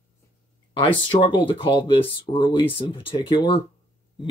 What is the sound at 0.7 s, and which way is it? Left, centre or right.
Speech, left.